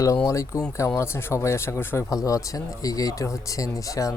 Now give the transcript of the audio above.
আসসালামু আলাইকুম, কেমন আছেন সবাই? আশা করি সবাই ভালো আছেন। এই গাড়িটা হচ্ছে নিশান।